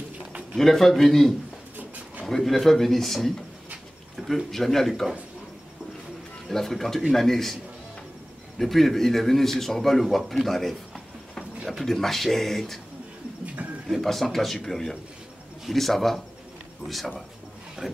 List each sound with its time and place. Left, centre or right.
0.6 s a man's voice: centre
1.8 s a sound: right
2.2 s a man's voice: centre
4.5 s a man's voice: centre
6.5 s a man's voice: centre
8.5 s a man's voice: centre
13.8 s a man's voice: centre
17.8 s speech: centre